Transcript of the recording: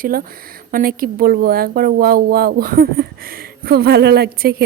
মানে কি বলবো, একবার ওয়াও ওয়াও, খুব ভালো লাগছে।